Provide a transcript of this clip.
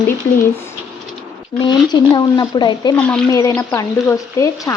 Please. మేము చిన్న ఉన్నప్పుడు అయితే మా మమ్మీ ఏదైనా పండుగ వస్తే.